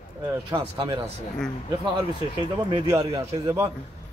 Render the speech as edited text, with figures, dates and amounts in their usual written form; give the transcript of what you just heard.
ჩანს კამერაზე. ეხლა არ ვიცი, შეიძლება მედი არიან, შეიძლება.